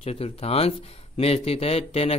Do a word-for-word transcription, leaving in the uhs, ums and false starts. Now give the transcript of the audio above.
चतुर्थांश में स्थित है। टेन।